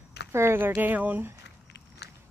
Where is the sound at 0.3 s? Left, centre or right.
Right.